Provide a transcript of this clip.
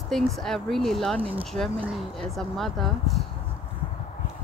Things I really learned in Germany as a mother.